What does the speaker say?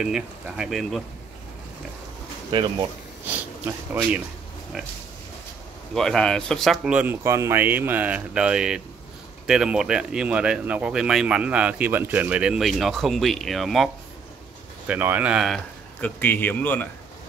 Nhé, cả hai bên luôn. TR1 này, các bác nhìn này. Đấy. Gọi là xuất sắc luôn, một con máy mà đời TR1 đấy, nhưng mà đấy, nó có cái may mắn là khi vận chuyển về đến mình nó không bị móc, phải nói là cực kỳ hiếm luôn ạ.